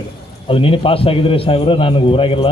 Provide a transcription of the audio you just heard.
ಅದು ನಿನ್ನೆ ಪಾಸ್ ಆಗಿದ್ರೆ ಸಾಹೇಬ್ರ, ನಾನು ಊರಾಗಿಲ್ಲ.